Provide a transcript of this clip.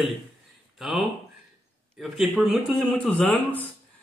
Então, eu fiquei por muitos e muitos anos.